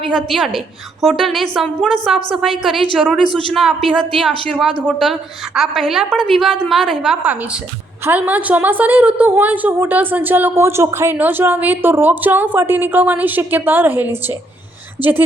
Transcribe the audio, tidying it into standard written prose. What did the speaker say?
હતી અને હોટલને સંપૂર્ણ સાફ સફાઈ કરી જરૂરી સૂચના આપી હતી. આશીર્વાદ હોટલ આ પહેલા પણ વિવાદમાં રહેવા પામી છે. હાલમાં ચોમાસાની ઋતુ હોય, જો હોટલ સંચાલકો ચોખ્ખાઈ ન જાળવે તો રોગચાળો ફાટી નીકળવાની શક્યતા રહેલી છે, જેથી